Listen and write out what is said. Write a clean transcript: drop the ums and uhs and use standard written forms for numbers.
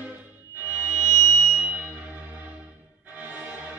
(no speech)